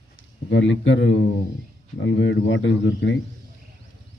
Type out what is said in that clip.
ఒక liquor 47 bottles దొరికినాయి.